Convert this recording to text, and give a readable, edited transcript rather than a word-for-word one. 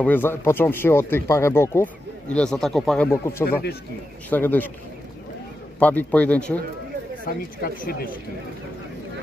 Począwszy od tych parę boków. Ile za taką parę boków? Co za? 4 dyszki. 4 dyszki. Pawik pojedynczy? Samiczka 3 dyszki.